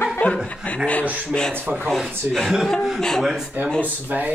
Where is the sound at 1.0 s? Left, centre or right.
Right.